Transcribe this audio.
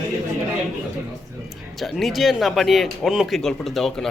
আচ্ছা, নিজে না বানিয়ে অন্যকে গল্পটা দেওয়া কেন?